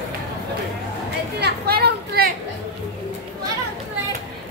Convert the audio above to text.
Mentira, fueron tres. Fueron tres.